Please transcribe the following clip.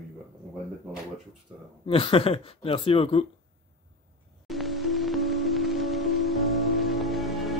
On va le mettre dans la voiture tout à l'heure. Merci beaucoup.